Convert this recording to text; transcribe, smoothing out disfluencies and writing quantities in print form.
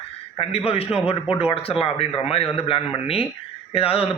கண்டிப்பாக விஷ்ணுவை போட்டு போட்டு உடச்சிடலாம் அப்படின்ற மாதிரி வந்து பிளான் பண்ணி ஏதாவது வந்து.